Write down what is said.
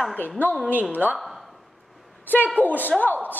给弄拧了。所以古时候。